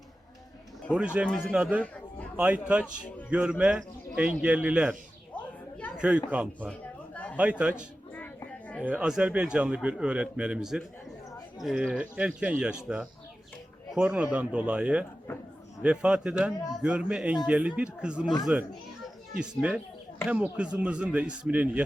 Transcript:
Projemizin adı Aytaç Görme Engelliler Köy Kampı. Aytaç, Azerbaycanlı bir öğretmenimizin erken yaşta koronadan dolayı vefat eden görme engelli bir kızımızın ismi. Hem o kızımızın da isminin